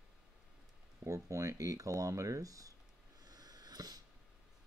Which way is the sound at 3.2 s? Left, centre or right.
Right.